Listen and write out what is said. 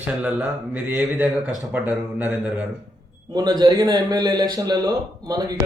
ఎలక్షన్లల్లో మీరు ఏ విధంగా కష్టపడ్డారు నరేందర్ గారు? మొన్న జరిగిన ఎమ్మెల్యే ఎలక్షన్లలో మనకి.